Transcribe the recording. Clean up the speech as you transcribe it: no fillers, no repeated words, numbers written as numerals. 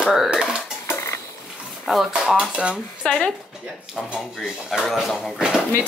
Bird. That looks awesome. Excited? Yes. I'm hungry. I realize I'm hungry. Me